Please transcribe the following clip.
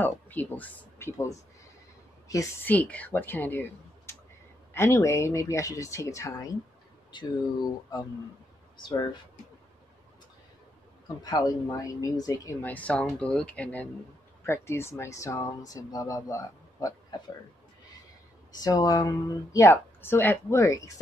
People's, he's sick. What can I do? Anyway, maybe I should just take a time to sort of compiling my music in my songbook and then practice my songs and blah blah blah, whatever. So yeah, so at work,